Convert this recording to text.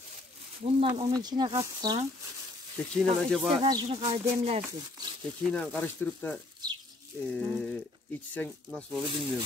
Bundan onun içine katsan. Kekiyle acaba sefer şunu demlersin. Kekiyle karıştırıp da içsen nasıl olur bilmiyorum.